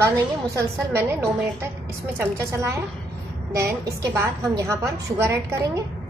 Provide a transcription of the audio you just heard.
नहीं है, मुसलसल मैंने 9 मिनट तक इसमें चमचा चलाया। Then इसके बाद हम यहाँ पर शुगर ऐड करेंगे।